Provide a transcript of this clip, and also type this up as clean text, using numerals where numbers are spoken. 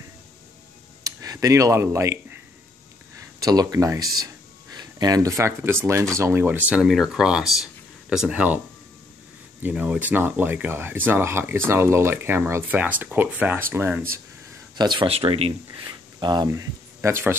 They need a lot of light to look nice. And the fact that this lens is only, what, a centimeter across doesn't help. You know, it's not like it's not a low light camera, fast, quote, fast lens. So that's frustrating. That's frustrating.